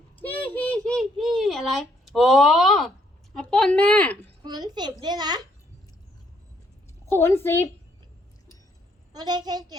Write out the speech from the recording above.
ฮิฮิฮิฮิ อะไร โอ้ เอาป้นแม่ คูณ 10 ด้วยนะ คูณ 10 ไม่ได้แค่